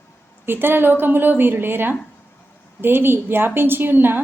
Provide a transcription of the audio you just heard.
వితల లోకములో వీరు లేరా? దేవి, వ్యాపించియున్న.